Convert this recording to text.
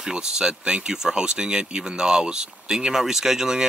People said thank you for hosting it, even though I was thinking about rescheduling it.